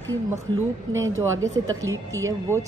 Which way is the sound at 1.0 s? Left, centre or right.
Right.